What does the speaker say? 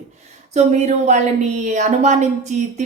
So మీరు వాళ్ళని అనుమానించి.